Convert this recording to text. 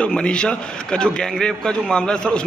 मनीषा का जो गैंगरेप का जो मामला है सर, उसमें।